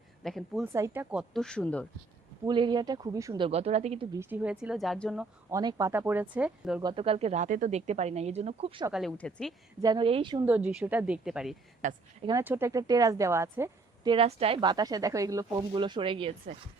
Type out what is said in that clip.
দেখেন পুল সাইডটা কত সুন্দর, পুল এরিয়াটা খুবই সুন্দর। গত রাতে কিন্তু বৃষ্টি হয়েছিল, যার জন্য অনেক পাতা পড়েছে। গতকালকে রাতে তো দেখতে পারি না, এই জন্য খুব সকালে উঠেছি যেন এই সুন্দর দৃশ্যটা দেখতে পারি। এখানে ছোট্ট একটা টেরাস দেওয়া আছে, টেরাসটায় বাতাসে দেখো এগুলো ফোমগুলো সরে গিয়েছে।